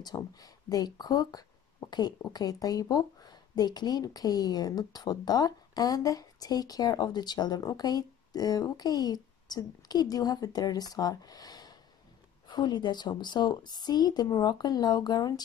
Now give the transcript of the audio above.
They cook، وكيطيبوا، they clean، وكينظفوا الدار، and take care of the children، وكيديوها في الدراري الصغار، في وليداتهم. So C, the Moroccan law guarantees.